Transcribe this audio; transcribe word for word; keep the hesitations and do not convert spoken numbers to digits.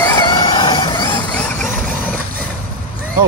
Oh.